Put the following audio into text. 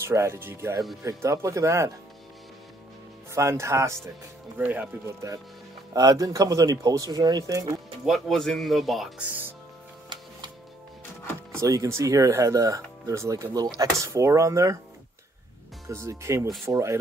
Strategy guide we picked up. Look at that. Fantastic. I'm very happy about that. Didn't come with any posters or anything. What was in the box? So you can see here it had there's like a little X4 on there because it came with 4 items.